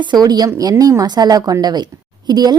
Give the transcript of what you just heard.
Sodium, எண்ணெய், மசாலா கொண்டவை. இது.